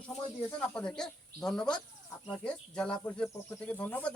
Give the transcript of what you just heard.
সময় দিয়েছেন, আপনাদেরকে ধন্যবাদ। আপনাকে জেলা পরিষদের পক্ষ থেকে ধন্যবাদ।